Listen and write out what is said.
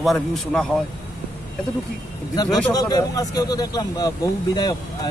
Overview শোনা হয়, এতটুকুই। গতকালকে এবং আজকেও তো দেখলাম বহু বিধায়ক।